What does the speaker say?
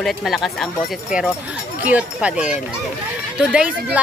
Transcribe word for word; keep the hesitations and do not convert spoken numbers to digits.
Ulit malakas ang boses pero cute pa din. Okay. Today's vlog.